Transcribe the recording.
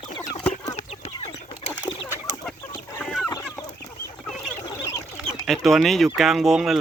ไอตัวนี้อยู่กลางวงเลย